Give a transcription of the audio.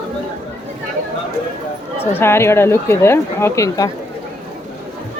So சாரியோட look இது. ஓகேங்க்கா.